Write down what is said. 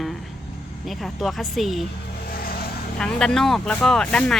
นี่ค่ะ ตัวคัสซี ทั้งด้านนอกแล้วก็ด้านใน